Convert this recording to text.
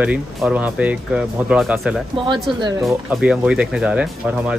और वहाँ पे एक बहुत बड़ा कासल है, बहुत सुंदर है। तो अभी हम वही देखने जा रहे हैं। और हमारे